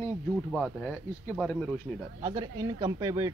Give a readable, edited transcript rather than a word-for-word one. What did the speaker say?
झूठ बात है, इसके बारे में रोशनी डालिए। अगर इनकम्पेटिबल।